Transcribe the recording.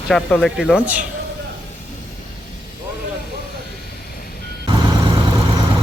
চারতলা একটি লঞ্চ।